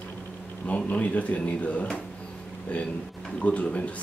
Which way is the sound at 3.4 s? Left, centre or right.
Left.